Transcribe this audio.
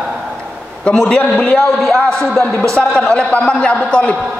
Kemudian beliau diasuh dan dibesarkan oleh pamannya Abu Thalib.